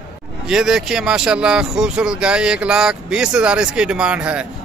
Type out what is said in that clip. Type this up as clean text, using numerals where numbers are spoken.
ये देखिए माशाल्लाह खूबसूरत गाय, 1,20,000 इसकी डिमांड है।